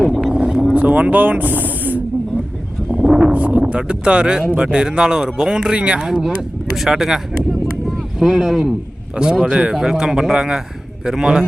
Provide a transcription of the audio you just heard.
So one bounce. So தடுத்தாரு, but இருந்தாலும் ஒரு பவுண்ட்ரிங்க. ஒரு ஷாட்டுங்க. ஃபீல்டரின் ஃபர்ஸ்ட் பாலு welcome பண்ணுறாங்க பெருமாளை.